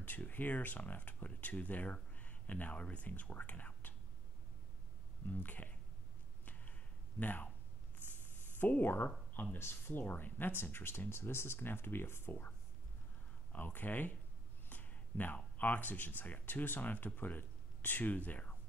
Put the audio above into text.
2 here, so I'm going to have to put a 2 there, and now everything's working out. Okay. Now, 4 on this fluorine. That's interesting. So this is going to have to be a 4. Okay. Now, oxygen. So I got 2, so I'm going to have to put a 2 there.